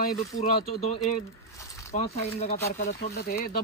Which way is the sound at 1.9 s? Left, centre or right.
Left.